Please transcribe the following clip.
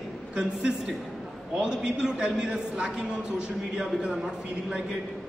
Consistent. All the people who tell me they're slacking on social media because I'm not feeling like it.